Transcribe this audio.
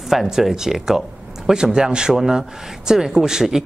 犯罪的结构。为什么这样说呢？这本故事一